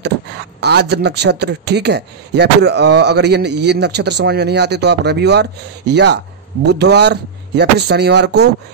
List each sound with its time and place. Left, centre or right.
0.6 s a man's voice: right